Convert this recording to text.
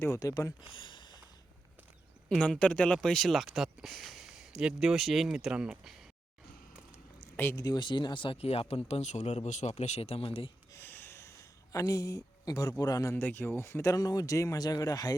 होते, पण नंतर त्याला पैसे लागतात. एक दिवस येईन मित्रांनो, एक दिवस येईन असा की आपण पण सोलर बसू आपल्या शेतामध्ये आणि भरपूर आनंद घेऊ. मित्रांनो, जे माझ्याकडे आहे.